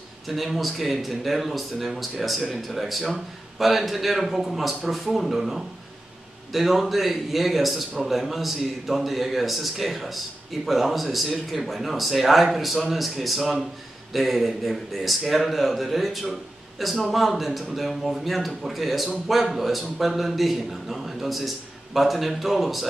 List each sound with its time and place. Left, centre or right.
0.3 s a man's voice: centre